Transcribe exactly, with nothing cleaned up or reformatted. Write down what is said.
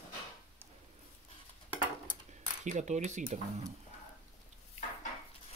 火が通り過ぎたかな。